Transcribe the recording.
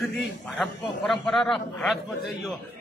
भारतको परम्परा र भारतको चाहिँ यो।